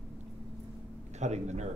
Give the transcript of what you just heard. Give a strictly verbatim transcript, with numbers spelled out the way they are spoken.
Cutting the nerve.